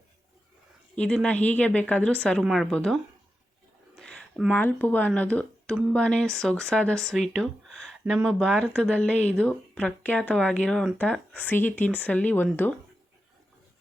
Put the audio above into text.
ಇದನ್ನು ಹೀಗೆ ಬೇಕಾದರೂ ಸರ್ವ್ ಮಾಡ್ಬೋದು. ಮಾಲ್ಪುವ ಅನ್ನೋದು ತುಂಬಾ ಸೊಗಸಾದ ಸ್ವೀಟು. ನಮ್ಮ ಭಾರತದಲ್ಲೇ ಇದು ಪ್ರಖ್ಯಾತವಾಗಿರುವಂಥ ಸಿಹಿ ತಿನಿಸಲ್ಲಿ ಒಂದು.